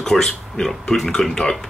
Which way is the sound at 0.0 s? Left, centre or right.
Centre.